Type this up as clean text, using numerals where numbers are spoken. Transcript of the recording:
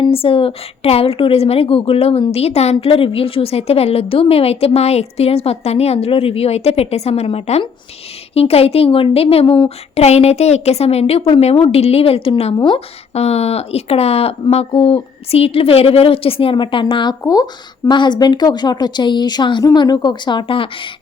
Travel tourism అని గూగుల్లో ఉంది. దాంట్లో రివ్యూలు చూసి అయితే వెళ్ళొద్దు. మేమైతే మా ఎక్స్పీరియన్స్ మొత్తాన్ని అందులో రివ్యూ అయితే పెట్టేశామన్నమాట. ఇంకైతే ఇంకోండి, మేము ట్రైన్ అయితే ఎక్కేసామండి. ఇప్పుడు మేము ఢిల్లీ వెళ్తున్నాము. ఇక్కడ మాకు సీట్లు వేరే వేరే వచ్చేసినాయి అనమాట. నాకు మా హస్బెండ్కి ఒక చోట వచ్చాయి, షాను మనుకు ఒక చోట.